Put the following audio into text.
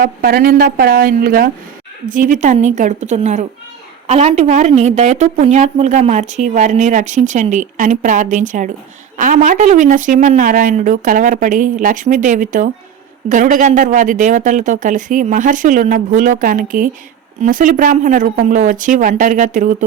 పరనిందాపరాయణులుగా జీవితాన్ని గడుపుతున్నారు. అలాంటి వారిని దయతో పుణ్యాత్ములుగా మార్చి వారిని రక్షించండి అని ప్రార్థించాడు. ఆ మాటలు విన్న శ్రీమన్నారాయణుడు కలవరపడి లక్ష్మీదేవితో గరుడ గంధర్వాది దేవతలతో కలిసి మహర్షులున్న భూలోకానికి ముసలి బ్రాహ్మణ రూపంలో వచ్చి ఒంటరిగా తిరుగుతూ